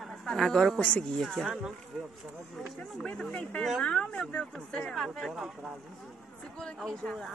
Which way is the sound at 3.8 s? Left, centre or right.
Left.